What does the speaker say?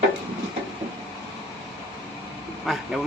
มาเดี๋ยว